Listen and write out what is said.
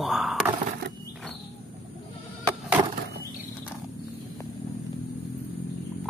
Wow.